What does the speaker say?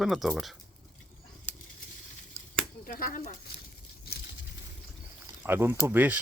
না তো আবার। আগুন তো বেশ।